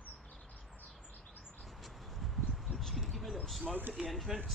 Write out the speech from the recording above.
I'm just going to give it a little smoke at the entrance.